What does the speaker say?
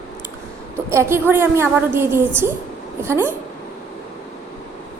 তো একই ঘরে আমি আবারও দিয়ে দিয়েছি এখানে।